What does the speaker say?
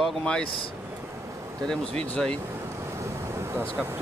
Logo mais teremos vídeos aí das capturas.